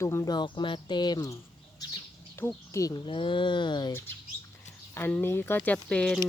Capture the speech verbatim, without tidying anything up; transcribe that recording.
ตุ่มดอกมาเต็ม ทุกกิ่งเลย อันนี้ก็จะเป็น